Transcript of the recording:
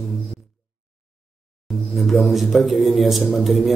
Un empleado municipal que viene y hace el mantenimiento.